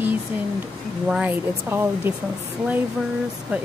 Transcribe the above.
Seasoned right. It's all different flavors, but